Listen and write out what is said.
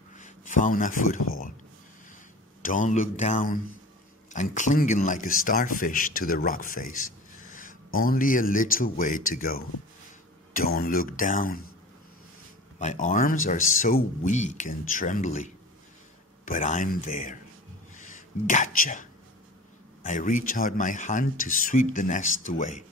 Found a foothold. Don't look down. I'm clinging like a starfish to the rock face. Only a little way to go. Don't look down. My arms are so weak and trembly, but I'm there. Gotcha! I reach out my hand to sweep the nest away.